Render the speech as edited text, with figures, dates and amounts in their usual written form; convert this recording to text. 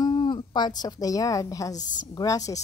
Parts of the yard has grasses.